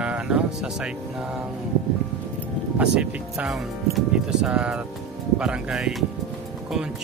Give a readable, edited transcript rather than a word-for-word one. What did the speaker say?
Sa site ng Pacific Town dito sa Barangay Conchu.